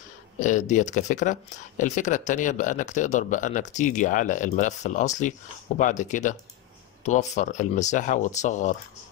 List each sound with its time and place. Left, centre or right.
0.4 s speech: left